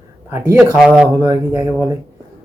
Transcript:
ফাটিয়ে খাওয়া দাওয়া হলো আর কি, যাকে বলে।